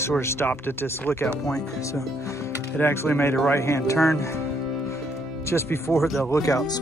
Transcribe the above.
Sort of stopped at this lookout point, so it actually made a right-hand turn just before the lookout.